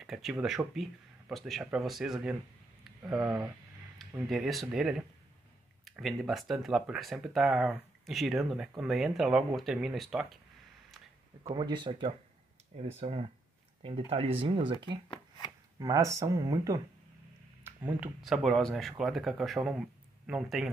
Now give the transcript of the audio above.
Aplicativo da Shopee. Posso deixar para vocês ali o endereço dele ali. Vende bastante lá, porque sempre tá girando, né? Quando entra, logo termina o estoque. Como eu disse aqui, ó, eles são... Tem detalhezinhos aqui, mas são muito, muito saborosos, né? Chocolate Cacau Show não tem,